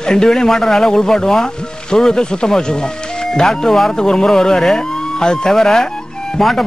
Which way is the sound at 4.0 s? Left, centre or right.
Centre.